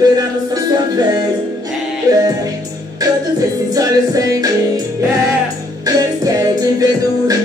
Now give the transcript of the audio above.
Esperando só sua vez. Yeah. Todos esses olhos em mim. Yeah. Eles querem me ver duro.